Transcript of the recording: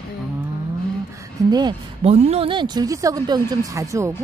네. 아, 근데 먼로는 줄기 썩은 병이 좀 자주 오고.